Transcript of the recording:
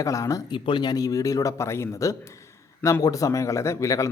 വിലകളാണ് ഇപ്പോൾ ഞാൻ ഈ വീഡിയോയിലൂടെ പറയുന്നത്. നമുക്കൊട്ട് സമയം കളയാതെ വിലകൾ.